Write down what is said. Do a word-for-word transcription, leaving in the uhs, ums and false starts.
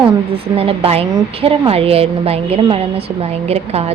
മൂന്ന് ദിവസം തന്നെ ഭയങ്കര മഴയായിരുന്നു. ഭയങ്കര മഴ എന്ന് വെച്ചാൽ ഭയങ്കര കാറ്റ്.